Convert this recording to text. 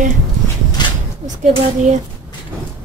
उसके बाद ये।